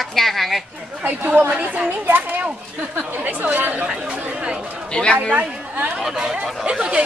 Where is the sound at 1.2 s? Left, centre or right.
Right.